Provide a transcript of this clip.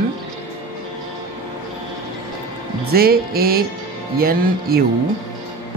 JANU.